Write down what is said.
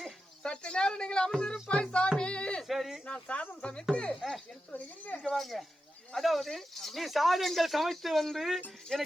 சற்று நேரம் நீங்கள் அமர்ந்திருப்பாய் சாமி. சரி. நான் சாதம் சமைத்து எடுத்து வருகின்றேன். இங்க வாங்க. அதாவது நீ சாதங்கள் சமைத்து வந்து எனக்கு.